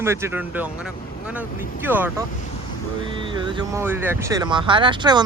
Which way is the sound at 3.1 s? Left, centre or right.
Centre.